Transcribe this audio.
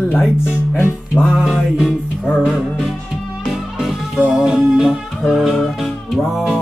Lights and flying fur. From her.